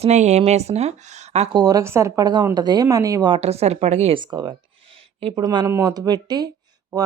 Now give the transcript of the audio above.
ఏం వేసినా ఆ కూరకు సరిపడగా ఉంటుంది. మనం ఈ వాటర్ సరిపడగా వేసుకోవాలి. ఇప్పుడు మనం మూత పెట్టి.